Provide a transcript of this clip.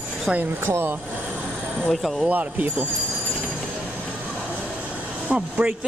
Playing the claw like a lot of people. I'll break